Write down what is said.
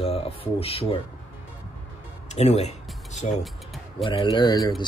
A full short. Anyway, so what I learned or the